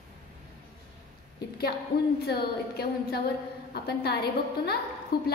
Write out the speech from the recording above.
इतक्या उंचावर आपण तारे बघतो ना खूप.